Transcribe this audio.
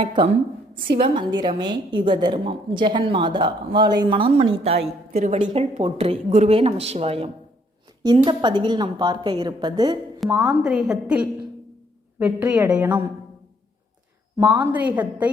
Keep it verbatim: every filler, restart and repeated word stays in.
வணக்கம். சிவமந்திரமே யுகதர்மம். ஜெகன்மாதா வாழை மனோன்மணி தாய் திருவடிகள் போற்றி. குருவே நம சிவாயம். இந்த பதிவில் நாம் பார்க்க இருப்பது மாந்திரீகத்தில் வெற்றியடையணும், மாந்திரீகத்தை.